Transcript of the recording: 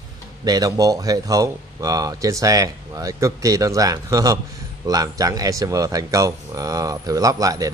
Để đồng bộ hệ thống trên xe. Đấy, cực kỳ đơn giản. Làm trắng ECM thành công. Thử lắp lại để.